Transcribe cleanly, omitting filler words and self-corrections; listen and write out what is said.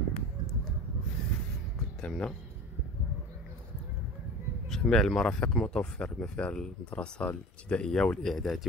قدامنا جميع المرافق متوفرة، بما فيها المدرسة الابتدائية والإعدادي.